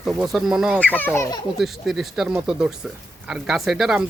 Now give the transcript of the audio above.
তো বছর মনে হয় কত 25-30টার মতো ধরছে। আর গাছ এটার আম।